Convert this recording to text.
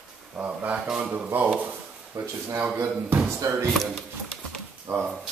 Back onto the boat, which is now good and sturdy and